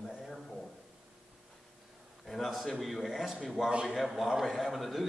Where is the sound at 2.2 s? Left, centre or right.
Centre.